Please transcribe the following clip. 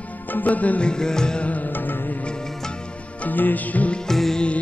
बदल गया है यीशु।